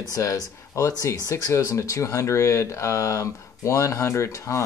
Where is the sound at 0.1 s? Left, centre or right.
Left.